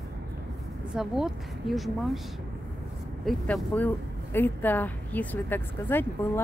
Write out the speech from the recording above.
Завод Южмаш. Это, если так сказать, была